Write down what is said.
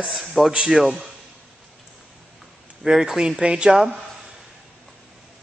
Bug shield. Very clean paint job.